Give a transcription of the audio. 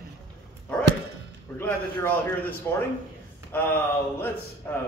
All right, we're glad that you're all here this morning. Let's